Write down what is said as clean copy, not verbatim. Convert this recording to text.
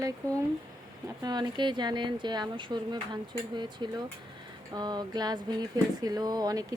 আলাইকুম। আপনারা অনেকেই জানেন যে আমার শোরুমে ভাঙচুর হয়েছিল, গ্লাস ভেঙে ফেলছিল, অনেক।